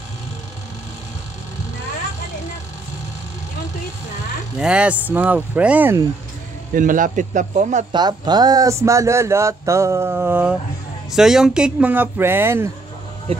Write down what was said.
Nak, ali na. You want to eat na? Yes, mga friend. Yun, malapit na po matapos maluluto. So, yung cake, mga friend,